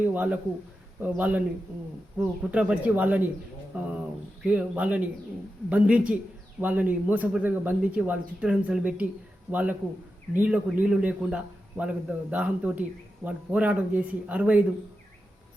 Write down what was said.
వాళ్ళని కుట్రపరిచి వాళ్ళని బంధించి, వాళ్ళని మోసపూరితంగా బంధించి, వాళ్ళు చిత్రహింసలు పెట్టి, వాళ్లకు నీళ్లకు నీళ్లు లేకుండా వాళ్ళకు దాహంతో వాళ్ళు పోరాటం చేసి 65.